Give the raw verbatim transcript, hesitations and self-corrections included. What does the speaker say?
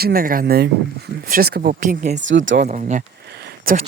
Nagrany. Wszystko było pięknie, cudownie. Co.